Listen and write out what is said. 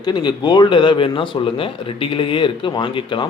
நீங்கள் கோல்டு எதாவது வேணும்னா சொல்லுங்கள், ரெடியிலேயே இருக்குது, வாங்கிக்கலாம்.